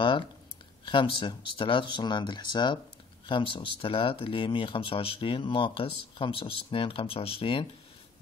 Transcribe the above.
5 أس 3، وصلنا عند الحساب، 5 أس 3 اللي هي 125 ناقص 5 أس 2 25.